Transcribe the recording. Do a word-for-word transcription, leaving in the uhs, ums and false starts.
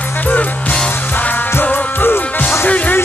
Boom. I can't hear.